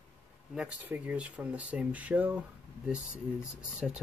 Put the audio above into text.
Next figures from the same show. This is Seto.